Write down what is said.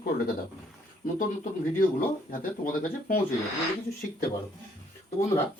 করে রেখে দাও, নতুন নতুন ভিডিওগুলো যাতে তোমাদের কাছে পৌঁছে যায়, তোমরা কিছু শিখতে পারো। তো বন্ধুরা,